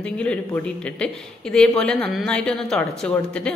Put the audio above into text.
എന്തെങ്കിലും ഒരു പൊടി ഇട്ടിട്ട് ഇതേപോലെ നന്നായിട്ടൊന്ന് തുടച്ച് കൊടുത്തിട്ട്.